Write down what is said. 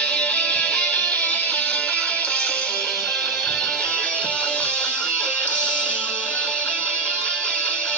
(no speech)